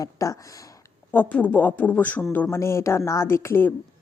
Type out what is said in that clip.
একটা অপূর্ব অপূর্ব সুন্দর, মানে এটা না দেখলে।